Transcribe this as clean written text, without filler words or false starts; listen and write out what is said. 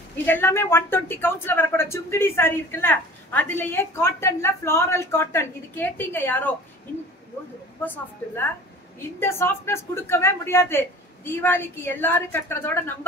இதெல்லாமே 120 கவுண்ட்ஸ்ல வரக்கூட சுங்குடி சாரி இருக்குல்ல, அதுலயே காட்டன்ல ஃபிளாரல் காட்டன். இது கேட்டீங்க யாரோ, ஐயோ, இது ரொம்ப சாஃப்ட் இல்ல, இந்த சாஃப்ட்னஸ் கொடுக்கவே முடியாது. தீபாவளிக்கு எல்லாரும் கட்டுறதோட நம்ம.